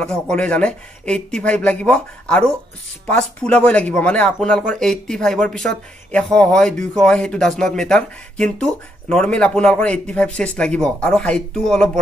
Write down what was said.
সকলোৱে জানে 85 লাগিব আৰু পাছ ফুলাবই লাগিব। মানে আপোনালোকৰ 85ৰ পিছত 100 হয়, 200 হয়, সেইটো does not matter, কিন্তু নৰ্মেল আপোনালোকৰ 85 চেষ্ট লাগিব আৰু হাইটটো অলপ।